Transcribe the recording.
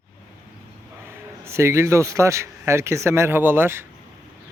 Sevgili dostlar, herkese merhabalar.